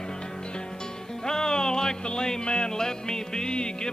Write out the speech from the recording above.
Oh, like the lame man, let me be. Give